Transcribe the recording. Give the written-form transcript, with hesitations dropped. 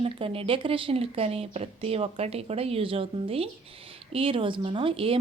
కానీ డెకరేషన్లకు కానీ ప్రతి ఒక్కటి కూడా యూజ్ అవుతుంది. ఈరోజు మనం ఏ